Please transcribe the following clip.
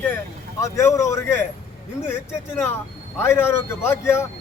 ಆ ದೇವರು ಅವರಿಗೆ ಇನ್ನೂ ಹೆಚ್ಚೆಚ್ಚಿನ ಆಯುರಾರೋಗ್ಯ ಭಾಗ್ಯ.